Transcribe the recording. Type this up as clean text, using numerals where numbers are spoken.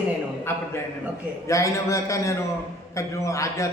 నేను అప్పుడు జాయిన్ అయ్యాను. జాయిన్ అయ్యాక నేను కొంచెం ఆధ్యాత్మిక.